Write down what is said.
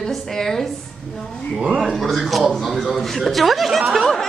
The stairs. No. What? What is it called? Zombies Under the Stairs? What are you doing?